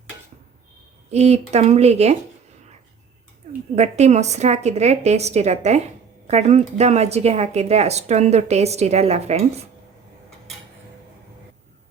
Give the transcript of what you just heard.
ಈ ತಂಬಳಿಗೆ ಗಟ್ಟಿ ಮೊಸರು ಹಾಕಿದರೆ ಟೇಸ್ಟ್ ಇರುತ್ತೆ, ಕಡ್ಮದ ಮಜ್ಜಿಗೆ ಹಾಕಿದರೆ ಅಷ್ಟೊಂದು ಟೇಸ್ಟ್ ಇರಲ್ಲ ಫ್ರೆಂಡ್ಸ್.